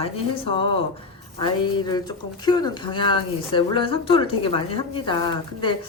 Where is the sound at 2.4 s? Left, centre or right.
Centre.